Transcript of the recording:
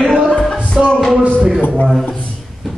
You know what? Star Wars pickup lines.